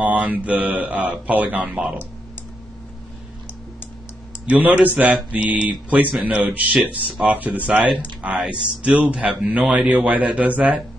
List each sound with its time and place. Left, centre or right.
0.0 s speech: right
4.5 s a man's voice: centre